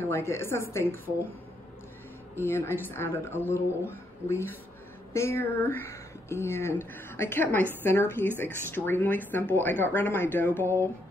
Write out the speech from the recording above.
I like it. It says thankful. And I just added a little leaf there. And I kept my centerpiece extremely simple. I got rid of my dough bowl.